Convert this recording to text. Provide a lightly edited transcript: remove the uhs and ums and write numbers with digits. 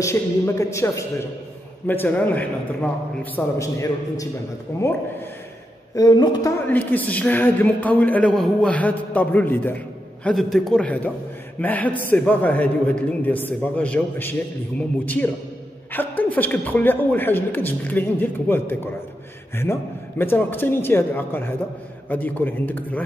الأشياء اللي ما كتشافش déjà. مثلا حنا هضرنا على الفصاله باش نعيروا الانتباه لهاد الأمور. النقطة اللي كيسجلها هذا المقاول الا وهو هذا الطابلو اللي دار، هذا الديكور هذا مع هاد الصباغه هذه وهذا اللون ديال الصباغه جاو أشياء اللي هما مثيرة حقا. فاش كتدخل ليها أول حاجة اللي كتجبد لك العين ديالك هو هذا الديكور هذا. هنا مثلا اقتنيتي هذا العقار هذا غادي يكون عندك.